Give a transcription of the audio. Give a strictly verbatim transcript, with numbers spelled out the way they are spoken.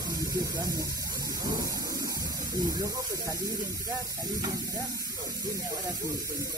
Con dieciocho años. Y luego pues salir, entrar, salir y entrar. Tiene ahora cincuenta.